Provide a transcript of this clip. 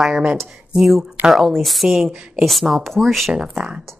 Environment, you are only seeing a small portion of that.